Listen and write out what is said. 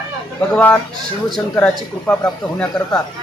भगवान शिवशंकराची कृपा प्राप्त होण्याकरता.